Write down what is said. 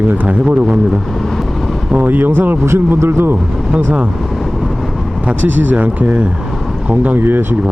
다 해보려고 합니다. 이 영상을 보시는 분들도 항상 다치시지 않게 건강 유의하시기.